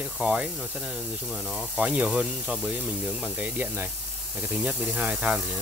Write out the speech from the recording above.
Khói, nó sẽ nói chung là nó khói nhiều hơn so với mình nướng bằng cái điện này. Là cái thứ nhất, với thứ hai than thì.